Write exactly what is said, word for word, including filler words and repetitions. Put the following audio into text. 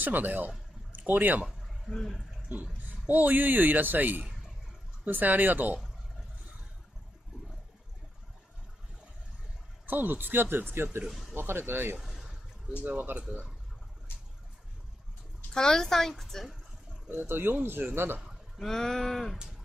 島だよ。郡山。うん。うん。おー、ゆうゆういらっしゃい。風船ありがとう。彼女付き合ってる付き合ってる。別れてないよ。全然別れてない。彼女さんいくつ？えっと、よんじゅうなな。うーん。